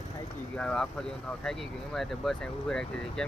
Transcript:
થાકી ગયો, આખો દિવસ થાકી ગયો. એમાં તે બસ અહીં ઊભી રાખી છે. કેમ?